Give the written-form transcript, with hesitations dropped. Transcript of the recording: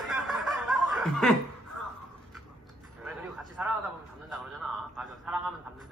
그래, 그리고 같이 사랑하다 보면 닮는다 그러잖아. 맞아, 사랑하면 닮는다.